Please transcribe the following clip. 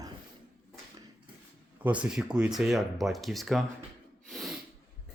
Класифікується як батьківська.